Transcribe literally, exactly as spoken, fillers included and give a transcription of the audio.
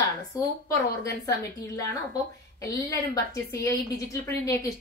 Super organza material ആണ്. അപ്പോൾ എല്ലാവരും പർച്ചേസ് ചെയ്യുക. ഈ ഡിജിറ്റൽ പ്രിന്റിനെയൊക്കെ.